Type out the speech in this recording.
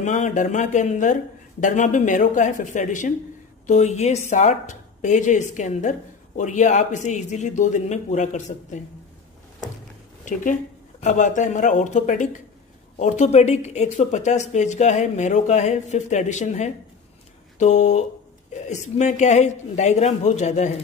Derma के अंदर, derma भी मेरो का है, 5th addition, तो ये 60 पेज है इसके अंदर और ये आप इसे इजीली 2 दिन में पूरा कर सकते हैं। ठीक है, अब आता है हमारा ऑर्थोपेडिक। ऑर्थोपेडिक 150 page का है, मेरो का है, 5th addition है। तो इसमें क्या है, डायग्राम बहुत ज़्यादा है।